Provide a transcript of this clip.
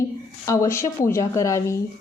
अवश्य पूजा करावी.